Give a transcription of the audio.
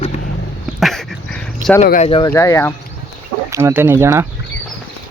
ચાલો ગાઈઝ, હવે જાય આમ. અમે તેની જણા.